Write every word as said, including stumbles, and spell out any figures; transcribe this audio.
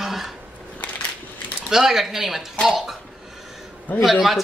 I feel like I can't even talk. Like my